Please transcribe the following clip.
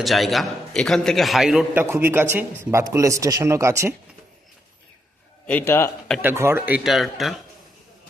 জায়গা। এখান থেকে হাই রোডটা খুবই কাছে, বাদকুল্লা স্টেশনও কাছে। এইটা একটা ঘর, এইটা একটা।